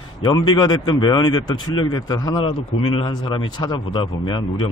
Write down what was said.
연비가 됐든 매연이 됐든 출력이 됐든 하나라도 고민을 한 사람이 찾아보다 보면 우리.